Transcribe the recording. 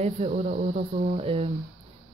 Oder so.